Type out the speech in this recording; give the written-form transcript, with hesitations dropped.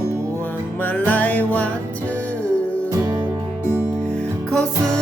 พวงมาลัยหวานชื่น เขาซื้อ